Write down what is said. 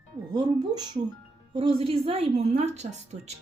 Горбушу розрізаємо на часточки.